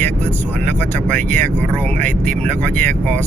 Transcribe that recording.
แยกพืชสวนแล้วก็จะไปแยกโรงไอติม แล้วก็แยกอ.